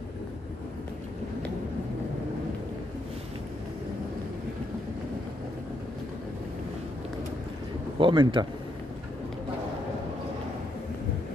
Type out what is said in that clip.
Huomenta.